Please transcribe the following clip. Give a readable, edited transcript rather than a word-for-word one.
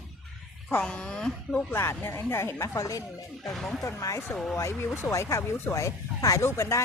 ของลูกหลานเนี่ยเห็นไหมเขาเล่นต้นไม้สวยวิวสวยค่ะวิวสวยถ่ายรูปกันได้